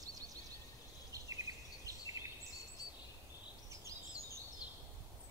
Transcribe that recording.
(no speech)